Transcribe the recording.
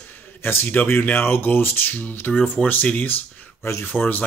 SCW now goes to 3 or 4 cities, whereas before it was